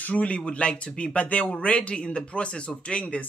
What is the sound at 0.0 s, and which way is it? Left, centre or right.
Speech, left.